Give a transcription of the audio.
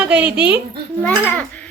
કરી હતી?